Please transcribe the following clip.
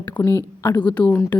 పట్టుకుని అడుగుతూ ఉంటుంది.